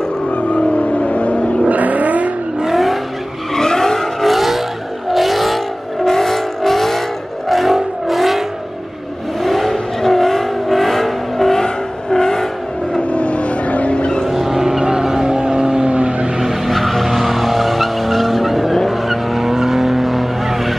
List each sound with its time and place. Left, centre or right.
0.3 s vehicle: left
1.7 s vehicle: right
2.7 s vehicle: centre
3.5 s vehicle: centre
4.3 s vehicle: centre
6.0 s vehicle: centre
13.1 s vehicle: left
14.3 s vehicle: centre
14.8 s vehicle: right
15.9 s vehicle: right
16.3 s vehicle: centre